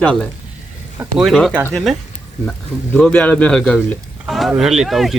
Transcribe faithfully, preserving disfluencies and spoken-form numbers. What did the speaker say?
ચાલે. કોઈ નહીં કાશે ને. ના, ધ્રુવ બે બે હળગાવી લે. સારું, હેડ લેતા આવું.